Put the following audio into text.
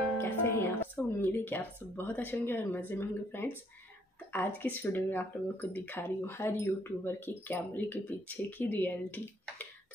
कैसे हैं आप सब? उम्मीद है कि आप सब बहुत अच्छे होंगे और मज़े में होंगे फ्रेंड्स। तो आज की इस वीडियो में आप लोगों को दिखा रही हूँ हर यूट्यूबर की कैमरे के पीछे की रियलिटी।